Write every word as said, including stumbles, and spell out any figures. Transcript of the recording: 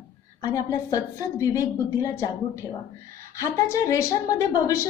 आणि आपल्या सदसद विवेक बुद्धीला जागृत ठेवा. हाताच्या रेषांमध्ये भविष्य.